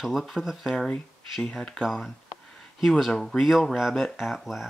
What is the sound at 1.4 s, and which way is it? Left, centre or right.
Speech, centre.